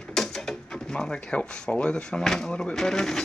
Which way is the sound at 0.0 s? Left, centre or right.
Centre.